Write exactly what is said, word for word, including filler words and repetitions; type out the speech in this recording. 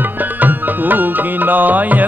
तू ही नायक।